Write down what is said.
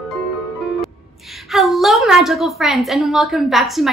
Hello, magical friends, and welcome back to my